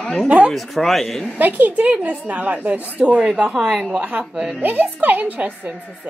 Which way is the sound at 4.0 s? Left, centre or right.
Right.